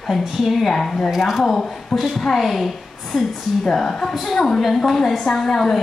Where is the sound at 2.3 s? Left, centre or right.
Centre.